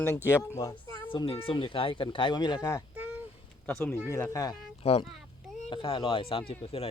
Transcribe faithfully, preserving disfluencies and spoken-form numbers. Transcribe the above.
จังเก็บ บ่ซุ่มนี่ซุ่มนี่ขายกันขายว่ามีราคา ถ้าซุ่มนี่มีราคา ครับ ราคาร้อยสามสิบก็คือ